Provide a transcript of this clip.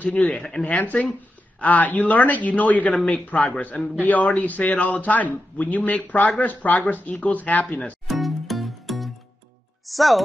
Enhancing. You learn it, you know you're going to make progress. And we already say it all the time. When you make progress, progress equals happiness. So.